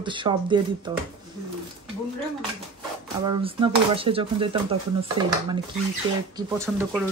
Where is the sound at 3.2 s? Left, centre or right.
Centre.